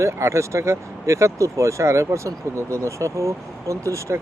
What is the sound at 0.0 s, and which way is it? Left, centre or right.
Speech, right.